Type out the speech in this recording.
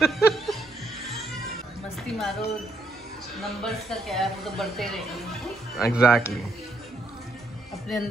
मस्ती मारो, नंबर्स का क्या है, वो तो बढ़ते ही रहेंगे। एग्जैक्टली। अपने।